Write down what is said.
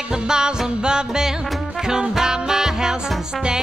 The bars on Bobbin, come by my house and stay.